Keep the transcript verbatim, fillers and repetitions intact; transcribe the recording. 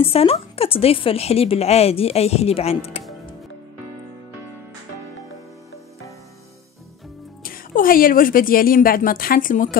سنة كتضيف الحليب العادي، اي حليب عندك. وهي الوجبة ديالي من بعد ما طحنت المكونات.